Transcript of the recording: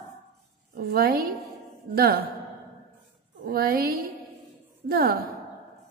વૈ દ, વૈ દ.